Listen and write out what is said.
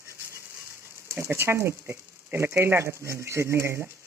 हो का, छान निघते, त्याला काही लागत नाही उशीर निघायला.